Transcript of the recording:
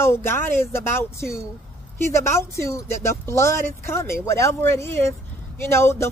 God is about to, he's about to, the flood is coming. Whatever it is, the